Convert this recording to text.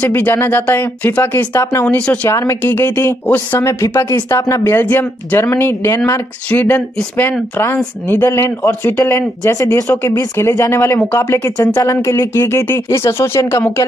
से भी जाना जाता है। फीफा की स्थापना 1904 में की गई थी। उस समय फीफा की स्थापना Belgium, Germany, Denmark, Sweden, Spain, France, Netherland और स्विट्जरलैंड जैसे देशों के बीच खेले जाने वाले मुकाबले के संचालन के लिए की गई थी। इस एसोसिएशन का मुख्यालय